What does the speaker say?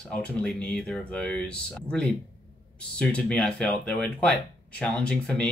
Ultimately, neither of those really suited me. I felt they were quite challenging for me.